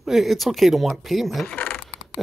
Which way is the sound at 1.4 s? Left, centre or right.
Left.